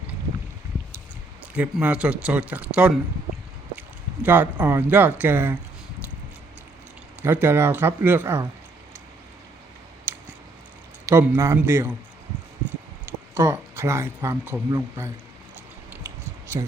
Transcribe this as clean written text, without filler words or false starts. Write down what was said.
เก็บมาสดๆจากต้น ยอดอ่อนยอดแก่ แล้วแต่เราครับเลือกเอา ต้มน้ำเดียว ก็คลายความขมลงไป ใส่